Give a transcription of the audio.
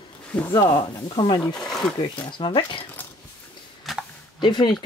So, dann kommen wir die Figürchen erstmal weg. Den finde ich